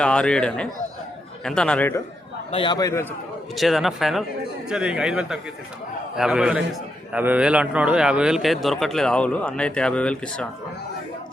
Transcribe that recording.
6 7 అని. ఎంత అన్న రేటు? నా 55,000 చెప్తాను. ఇచ్చేదన్నా ఫైనల్? ఇచ్చేది ఇంక 5,000 తక్కువ ఇస్తాను. 50,000. 50,000 అంటున్నాడు. 50,000కి అయితే దొరకట్లేదు ఆవులు. అన్న అయితే 50,000కి ఇస్తా అంటున్నాడు.